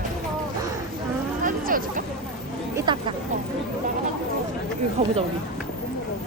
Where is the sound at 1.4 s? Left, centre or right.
Right.